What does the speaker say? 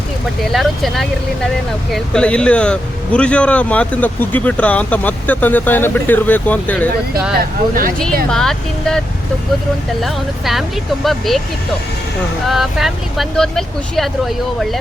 But ಎಲ್ಲರೂ ಚೆನ್ನಾಗಿರ್ಲಿ ಅನ್ನೋದೇ ನಾವು ಕೇಳ್ಕೊಳ್ಳೋದು. ಇಲ್ಲ, ಇಲ್ಲಿ ಗುರುಜಿಯವರ ಮಾತಿಂದ ಕುಗ್ಗಿ ಬಿಟ್ರ ಅಂತ ಮತ್ತೆ ತಂದೆ ತಾಯಿನ ಬಿಟ್ಟಿರ್ಬೇಕು ಅಂತೇಳಿ. ಗೊತ್ತಾ, ಗುರುಜಿ ಮಾತಿಂದ ತುಗ್ಗಿದ್ರು ಅಂತಲ್ಲ, ಅವನಿಗೆ ಫ್ಯಾಮಿಲಿ ತುಂಬಾ ಬೇಕಿತ್ತು. ಫ್ಯಾಮಿಲಿ ಬಂದೋದ್ಮೇಲೆ ಖುಷಿ ಆದ್ರು, ಅಯ್ಯೋ ಒಳ್ಳೆ.